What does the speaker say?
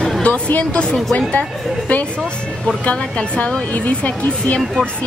250 pesos por cada calzado y dice aquí 100%